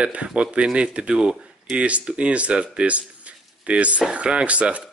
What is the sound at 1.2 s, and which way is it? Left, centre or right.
Speech, centre.